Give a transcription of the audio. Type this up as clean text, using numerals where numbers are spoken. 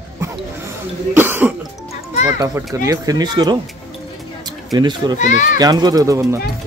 फटाफट करिए, फिनिश करो, फिनिश करो, फिनिश। Can को दे दो वरना।